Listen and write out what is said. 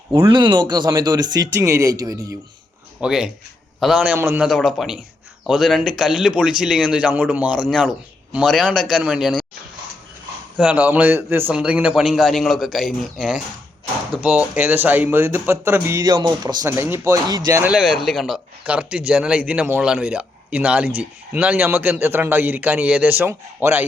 ഉള്ളിൽ നിന്ന് നോക്കുന്ന സമയത്ത് ഒരു സീറ്റിംഗ് ഏരിയ ആയിട്ട് വരികയും. ഓക്കെ, അതാണ് നമ്മൾ ഇന്നത്തെ ഇവിടെ പണി. അപ്പോൾ അത് രണ്ട് കല്ല് പൊളിച്ചില്ലെങ്കിൽ എന്താ വെച്ചാൽ അങ്ങോട്ട് മറിഞ്ഞാളും, മറിയാണ്ടാക്കാൻ വേണ്ടിയാണ്. കണ്ടോ, നമ്മൾ ഇത് സെൻറ്ററിങ്ങിന്റെ പണിയും കാര്യങ്ങളൊക്കെ കഴിഞ്ഞ്. ഇതിപ്പോൾ ഏകദേശം 50, ഇതിപ്പോൾ എത്ര വീതിയാകുമ്പോൾ പ്രശ്നമില്ല. ഇനിയിപ്പോൾ ഈ ജനല വരൽ കണ്ടോ, കറക്റ്റ് ജനല ഇതിന്റെ മുകളിലാണ് വരിക, ഈ 4 ഇഞ്ച്. എന്നാൽ നമുക്ക് എത്ര ഉണ്ടാവും ഇരിക്കാൻ? ഏകദേശം ഒരു